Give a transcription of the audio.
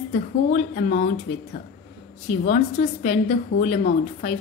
The whole amount with her. She wants to spend the whole amount, 5.